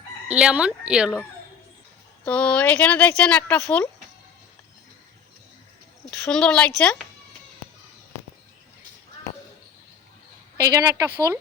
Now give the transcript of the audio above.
Lemon yellow. তো এখানে দেখছেন একটা ফুল, সুন্দর লাগছে। এখানে একটা ফুল।